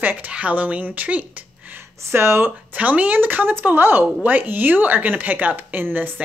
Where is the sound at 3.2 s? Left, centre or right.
Right.